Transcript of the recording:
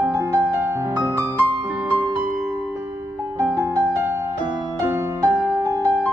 (no speech)